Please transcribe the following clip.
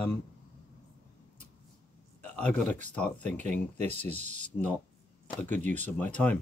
I've got to start thinking this is not a good use of my time.